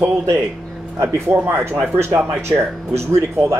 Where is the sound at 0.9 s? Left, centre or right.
Right.